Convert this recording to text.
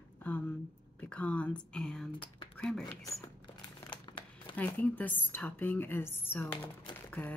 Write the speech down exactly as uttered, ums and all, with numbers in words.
um, pecans, and cranberries. And I think this topping is so good.